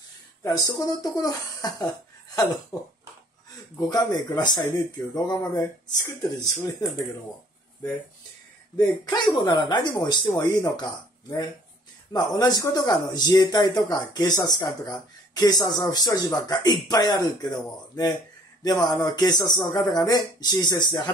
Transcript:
だからそこのところは、ご勘弁くださいねっていう動画もね、作ってるつもりなんだけども。ね。で、海保なら何もしてもいいのか、ね。まあ同じことが自衛隊とか警察官とか、警察は不祥事ばっかいっぱいあるけども、ね。でも警察の方がね、親切で。